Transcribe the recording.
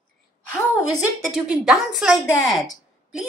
How is it that you can dance like that? Please.